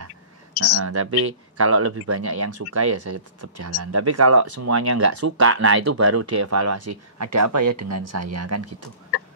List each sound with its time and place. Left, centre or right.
0.8 s speech: right